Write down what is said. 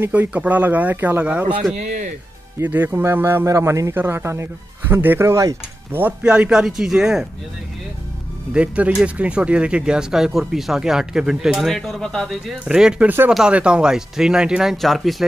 नहीं कोई कपड़ा लगाया क्या लगाया, और उसके ये देखो, मेरा मन ही नहीं कर रहा हटाने का। देख रहे हो गाइस, बहुत प्यारी प्यारी चीजें हैं। ये देखिए, देखते रहिए स्क्रीनशॉट। ये देखिए गैस का एक और पीस आ गया हटके विंटेज में। रेट और बता दीजिए। रेट फिर से बता देता हूँ गाइस, 399 4 पीस ले।